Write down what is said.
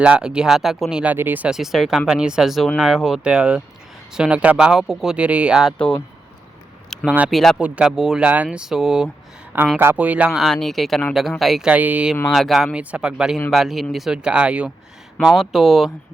Gihatag ko nila diri sa sister company sa Zonar Hotel. So nagtrabaho po ko diri ato mga pila pud ka bulan. So ang kapoy lang ani kay kanang daghan kay mga gamit sa pagbalhin-balhin, lisod kaayo. Mao to.